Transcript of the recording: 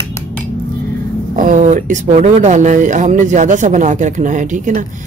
और इस पाउडर को डालना है। हमने ज़्यादा सा बना के रखना है, ठीक है ना।